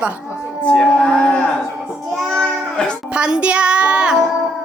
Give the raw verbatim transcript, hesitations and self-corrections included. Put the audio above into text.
봐. 지야. 반디야.